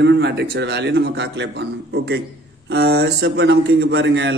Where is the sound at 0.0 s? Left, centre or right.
Right.